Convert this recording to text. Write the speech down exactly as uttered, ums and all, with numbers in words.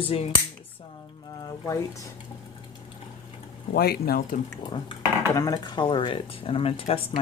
Using some uh, white, white melt and pour, but I'm gonna color it, and I'm gonna test my